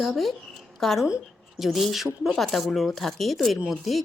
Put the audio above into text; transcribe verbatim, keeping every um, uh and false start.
হবে, কারণ যদি এই শুকনো পাতাগুলো থাকে তো এর মধ্যে।